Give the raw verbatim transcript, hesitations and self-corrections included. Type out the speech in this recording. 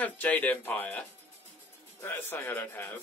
Have Jade Empire. That's something I don't have.